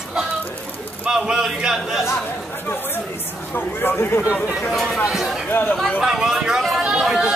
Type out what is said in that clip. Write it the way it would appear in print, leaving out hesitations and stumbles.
Come on, Will, you got this. Come on, Will, you're up on point.